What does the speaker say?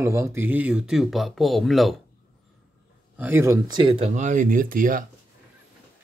Lovang tih hi YouTube ah pawh a awm lo. I rawn chet a ngai a ni a ti a.